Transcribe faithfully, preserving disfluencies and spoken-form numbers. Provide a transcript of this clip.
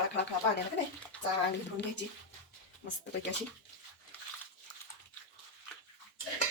खळा खळा पाण्यानं का नाही चांगली धुवून घ्यायची मस्तपैकी अशी.